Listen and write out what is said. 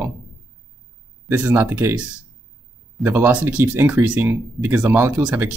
This is not the case. The velocity keeps increasing because the molecules have a